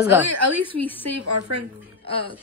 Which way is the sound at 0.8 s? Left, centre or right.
Centre.